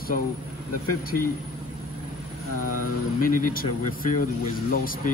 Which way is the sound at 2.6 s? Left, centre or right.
Left.